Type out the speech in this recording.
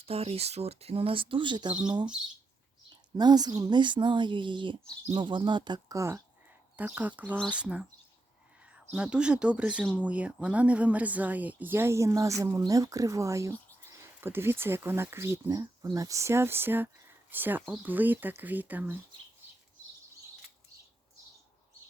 Старий сорт, він у нас дуже давно. Назву не знаю її, але вона така, така класна. Вона дуже добре зимує, вона не вимерзає. Я її на зиму не вкриваю. Подивіться, як вона квітне. Вона вся-вся, вся облита квітами.